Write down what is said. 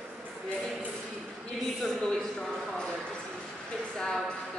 Yeah, he needs a really strong call there because he kicks out.